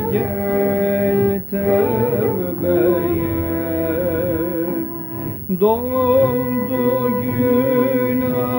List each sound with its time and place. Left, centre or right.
0.1 s music: centre
1.6 s music: centre
5.5 s a sound: centre
6.1 s music: left